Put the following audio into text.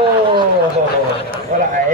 हो, बोला।